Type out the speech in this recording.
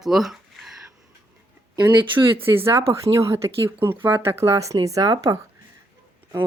І вони чують цей запах, в нього такий кумквата класний запах.